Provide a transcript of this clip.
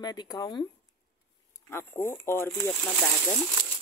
मैं दिखाऊं आपको और भी अपना बैगन।